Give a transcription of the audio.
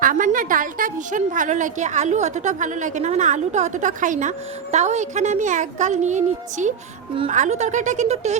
আমার না ডালটা ভীষণ ভালো লাগে, আলু অতটা ভালো লাগে না, মানে আলুটা অতটা খাই না, তাও এখানে আমি এক গাল নিয়ে নিচ্ছি। আলু তরকারিটা কিন্তু টেস্ট।